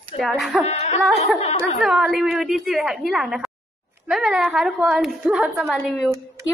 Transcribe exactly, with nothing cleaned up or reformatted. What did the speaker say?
เดี๋ยวเราเราเราจะมารีวิว Digipack ที่หลังนะคะ ไม่เป็นไรนะคะทุกคน เราจะมารีวิว